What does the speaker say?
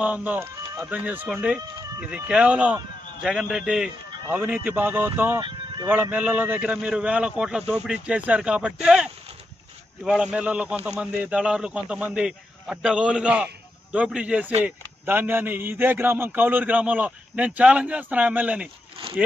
ఉందో అర్థం చేసుకోండి. ఇది కేవలం జగన్ రెడ్డి అవినీతి భాగవతం. ఇవాళ మిల్లల దగ్గర మీరు వేల కోట్ల దోపిడీ చేశారు కాబట్టి ఇవాళ మిల్లర్లు కొంతమంది, దళారులు కొంతమంది అడ్డగోలుగా దోపిడీ చేసి ధాన్యాన్ని ఇదే గ్రామం కౌలూరు గ్రామంలో నేను ఛాలెంజ్ చేస్తున్నా ఎమ్మెల్యేని.